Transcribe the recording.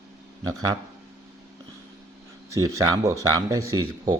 นะครับ 43 บวก 3 ได้ 46